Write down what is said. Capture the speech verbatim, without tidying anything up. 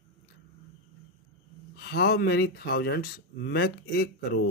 How many thousands make a crore?